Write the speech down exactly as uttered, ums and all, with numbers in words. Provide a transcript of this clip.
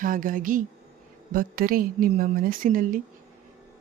ಹಾಗಾಗಿ ಭಕ್ತರೇ, ನಿಮ್ಮ ಮನಸ್ಸಿನಲ್ಲಿ.